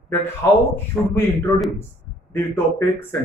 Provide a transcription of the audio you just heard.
that how should we introduce the topic.